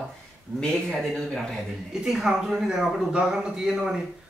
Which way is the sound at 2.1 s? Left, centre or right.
Centre.